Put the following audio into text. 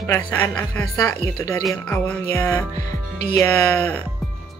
Perasaan Akasa gitu, dari yang awalnya dia.